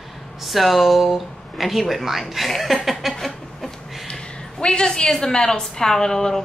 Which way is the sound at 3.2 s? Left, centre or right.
Centre.